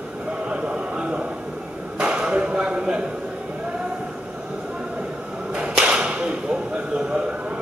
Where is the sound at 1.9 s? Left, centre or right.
Right.